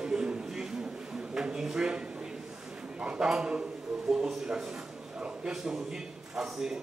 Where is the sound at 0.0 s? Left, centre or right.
Centre.